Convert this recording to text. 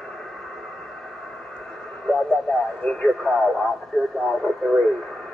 No, no, no, I need your call. Oscar Golf 3.